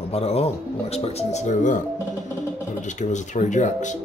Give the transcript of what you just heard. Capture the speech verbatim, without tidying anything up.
Not bad at all. I'm not expecting it to do that. Thought it'd just give us a three jacks.